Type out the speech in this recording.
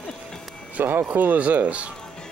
So how cool is this?